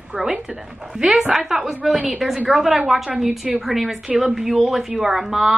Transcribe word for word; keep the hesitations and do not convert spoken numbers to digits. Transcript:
Grow into them. This I thought was really neat. There's a girl that I watch on YouTube. Her name is Kayla Buell. If you are a mom